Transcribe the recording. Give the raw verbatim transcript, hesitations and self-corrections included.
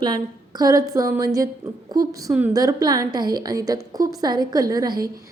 Plant खरंच म्हणजे खूप सुंदर प्लांट आहे आणि त्यात खूप सारे कलर आहे.